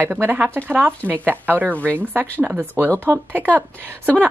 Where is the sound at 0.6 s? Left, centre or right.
Right.